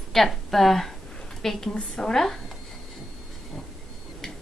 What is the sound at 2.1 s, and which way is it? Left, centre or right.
Speech, centre.